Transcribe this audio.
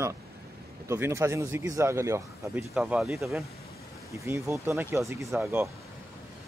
Ó, eu tô vindo fazendo zigue-zague ali, ó. Acabei de cavar ali, tá vendo? E vim voltando aqui, ó, zigue-zague, ó.